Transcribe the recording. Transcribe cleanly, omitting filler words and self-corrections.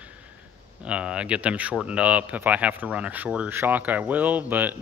Get them shortened up. If I have to run a shorter shock, I will, but